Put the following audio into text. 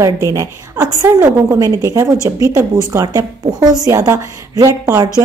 कर देना है। अक्सर लोगों को मैंने देखा है वो जब भी तरबूज काटते हैं बहुत ज़्यादा रेड पार्ट जो है।